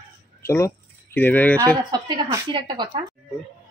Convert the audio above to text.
চলো, খিদে পেয়ে গেছে। আর সব থেকে হাসির একটা কথা।